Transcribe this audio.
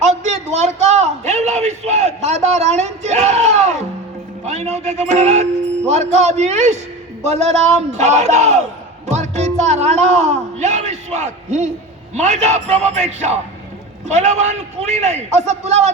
अगदी द्वारका. ठेवला विश्वास. दादा राणेंची द्वारका. काय नाव त्याचं म्हणालात? द्वारकाधीश बलराम दादा, द्वारकेचा राणा. या विश्वात माझ्या प्रभापेक्षा बलवान कुणी नाही. असं तुला.